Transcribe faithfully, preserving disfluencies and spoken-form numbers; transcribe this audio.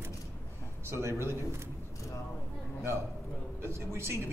So they really do? No. No. It's- We seem to be.